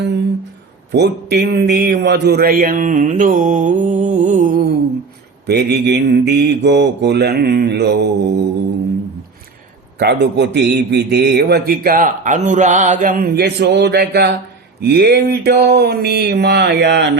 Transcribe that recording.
పుట్టింది మధురయందు, పెరిగింది గోకులంలో. కడుపు తీపి దేవకిక, అనురాగం యశోదక, ఏమిటో నీ మాయా.